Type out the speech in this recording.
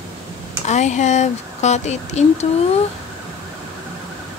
I have cut it into.